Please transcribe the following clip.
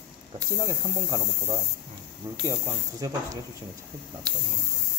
그러니까 진하게 한 번 가는 것보다 묽게 약간 두세 번씩 해주시는 게 차라리 낫다고.